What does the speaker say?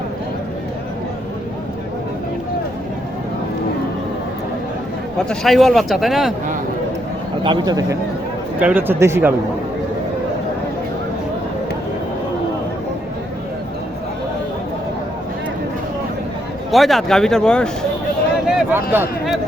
বাচ্চা শাহিওয়াল বাচ্চা, তাই না? আর গাভীটা দেখেন, গাভীটা হচ্ছে দেশি গাভী। কয় দাঁত গাভীটার বয়স? 8 দাঁত।